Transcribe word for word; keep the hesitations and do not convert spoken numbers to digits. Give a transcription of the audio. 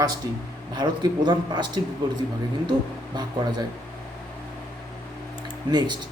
পাঁচটি। ভারতকে প্রধান পাঁচটি ভূপ্রকৃতির ভাগে কিন্তু ভাগ করা যায়। নেক্সট।